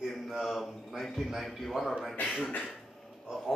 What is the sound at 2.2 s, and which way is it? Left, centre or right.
Speech, left.